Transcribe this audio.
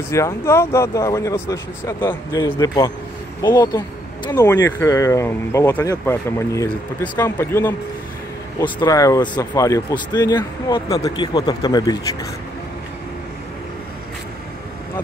Друзья, да, вы не расслышались, это для езды по болоту. Ну, у них болота нет, поэтому они ездят по пескам, по дюнам, устраивают сафари в пустыне, вот на таких вот автомобильчиках.